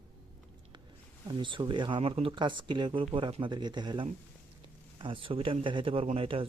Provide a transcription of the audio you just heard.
আমি ছবি এখন আমার কিন্তু কাজ ক্লিয়ার করে পরে আপনাদেরকে দেখাইলাম। আর ছবিটা আমি দেখাইতে পারবো না, এটা।